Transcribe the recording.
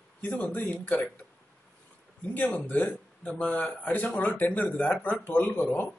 இது வந்து இன்கரெக்ட். இங்கே வந்து நம்ம அடிஷன் 10 இருக்குது, ஆட் பண்ணால் 12 வரும்.